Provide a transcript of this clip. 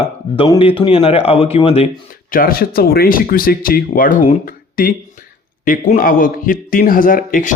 दौंड येथून येणाऱ्या आवकीमध्ये 484 क्युसेकची वाढ होऊन ती एकूण आवक ही 3100.